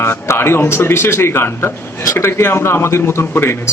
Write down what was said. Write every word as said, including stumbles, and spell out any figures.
তারই অংশ বিশেষ এই গানটা, সেটাকে আমরা আমাদের মতন করে এনেছি।